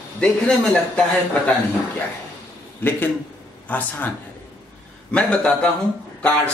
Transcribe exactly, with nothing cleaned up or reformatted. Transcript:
देखने में लगता है पता नहीं क्या है, लेकिन आसान है। मैं बताता हूं कार्ड।